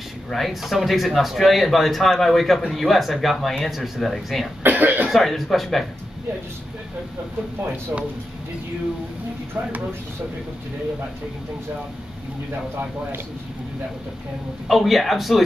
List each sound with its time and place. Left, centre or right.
0.3 s speech: centre
4.6 s speech: right
5.1 s speech: centre
14.7 s speech: centre